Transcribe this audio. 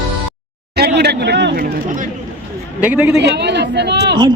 এক মিনিট, এক মিনিট, এক মিনিট, দেখি দেখি দেখি। আর।